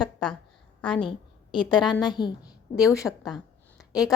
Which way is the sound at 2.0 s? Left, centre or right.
Centre.